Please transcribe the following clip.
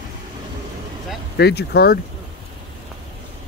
Gauge your card?